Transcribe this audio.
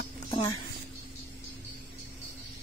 Tengah.